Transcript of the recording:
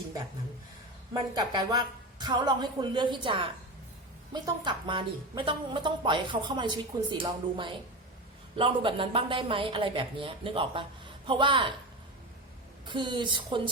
แบบนั้น มันกลับกลายว่าเขาลองให้คุณเลือกที่จะ ไม่ต้องกลับมาดิไม่ต้องปล่อยให้เขาเข้ามาในชีวิตคุณสิลองดูไหม ลองดูแบบนั้นบ้างได้ไหมอะไรแบบนี้นึกออกปะเพราะว่า คือคน